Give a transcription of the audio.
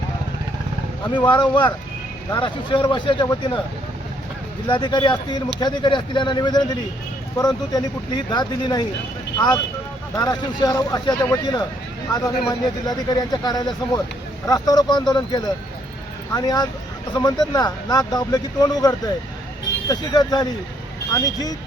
आम्ही वारंवार धाराशिव शहरवासियाच्या वतीनं जिल्हाधिकारी असतील, मुख्याधिकारी असतील यांना निवेदन दिली, परंतु त्यांनी कुठलीही दाद दिली नाही. आज धाराशिव शहरवासियाच्या वतीनं आज आम्ही माननीय जिल्हाधिकारी यांच्या कार्यालयासमोर रास्ता रोको आंदोलन केलं आणि आज तसं म्हणतात ना, नाक दाबलं की तोंड उघडतंय, तशी गत झाली. आणि जी